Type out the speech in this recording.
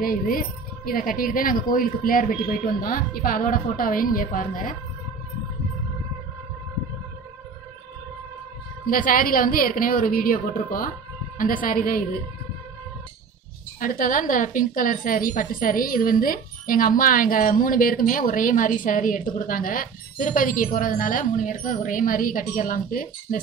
இது இதை கட்டிக்கிட்டு நாங்கள் கோயிலுக்கு பிள்ளையார்பட்டி போயிட்டு வந்தோம். இப்போ அதோட ஃபோட்டோவையும் நீங்கள் பாருங்கள். இந்த சாரியில் வந்து ஏற்கனவே ஒரு வீடியோ போட்டிருக்கோம், அந்த சாரீ தான் இது. அடுத்ததாக இந்த pink colour saree, பட்டு saree. இது வந்து எங்கள் அம்மா எங்கள் 3 பேருக்குமே ஒரே மாதிரி saree எடுத்து கொடுத்தாங்க. திருப்பதிக்கு போகிறதுனால 3 பேருக்கும் ஒரே மாதிரி கட்டிக்கிறலாம்ட்டு இந்த.